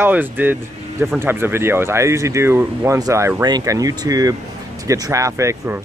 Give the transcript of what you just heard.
I always did different types of videos. I usually do ones that I rank on YouTube to get traffic from